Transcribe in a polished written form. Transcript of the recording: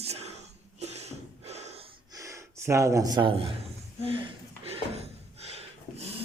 Sağdan sağdan.